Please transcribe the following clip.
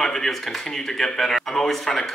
My videos continue to get better. I'm always trying to